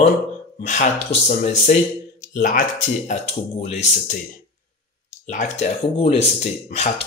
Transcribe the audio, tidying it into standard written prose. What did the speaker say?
Maxaad ku samaysay lacagtii aad ku guulaysatay? Lacagtii aad ku guulaysatay maxaad?